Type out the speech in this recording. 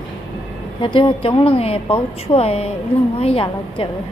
Giờ tôi chống là nghề bảo chuỗi là ngoài nhà là chợ.